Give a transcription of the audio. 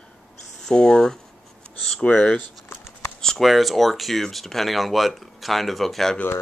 4 squares, squares or cubes, depending on what kind of vocabulary.